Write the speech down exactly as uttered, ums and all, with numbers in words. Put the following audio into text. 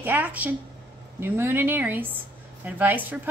Action. New moon in Aries. Advice for